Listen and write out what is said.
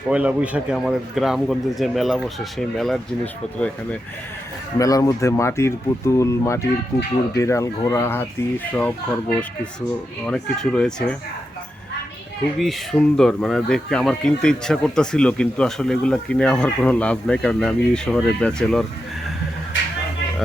পয়লা বৈশাখে আমাদের গ্রামগঞ্জে যে মেলা বসে সেই মেলার জিনিসপত্র এখানে। মেলার মধ্যে মাটির পুতুল, মাটির কুকুর, বিড়াল, ঘোড়া, হাতি, সব খরগোশ, কিছু অনেক কিছু রয়েছে। খুবই সুন্দর, মানে দেখতে আমার কিনতে ইচ্ছা করতেছিল, কিন্তু আসলে এগুলা কিনে আমার কোনো লাভ নাই, কারণ আমি এই শহরে ব্যাচেলর।